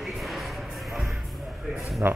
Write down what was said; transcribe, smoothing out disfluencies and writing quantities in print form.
No.